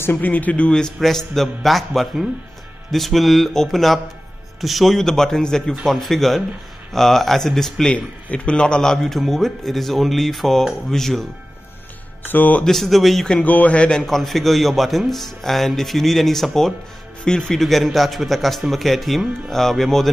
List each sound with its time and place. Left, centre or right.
0.0 s speech: left; by 0.9 s centre
0.9 s a man's voice: centre
7.9 s a man's voice: centre
12.3 s speech: left
12.6 s a man's voice: centre
13.3 s a man's voice: left; by 20.1 s centre